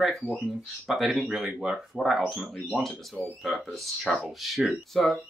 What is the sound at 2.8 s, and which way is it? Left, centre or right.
Speech, centre.